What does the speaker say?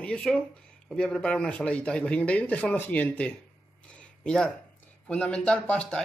Y eso, os voy a preparar una ensaladita. Y los ingredientes son los siguientes. Mirad, fundamental pasta.